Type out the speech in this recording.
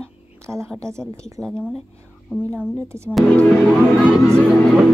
काला खट्टा चाहिँ अलिक ठिक लाग्यो मलाई, अमिलो अमिलो। त्यो चाहिँ मलाई।